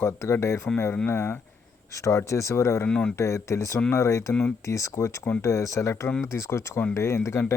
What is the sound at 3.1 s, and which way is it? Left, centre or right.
Speech, left.